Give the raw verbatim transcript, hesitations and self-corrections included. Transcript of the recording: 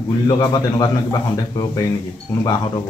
গুলী লগা বা তেনেকুৱা ধৰণৰ কিবা সন্দেহ কৰিব পাৰি নেকি, কোনোবা আহত হোৱা?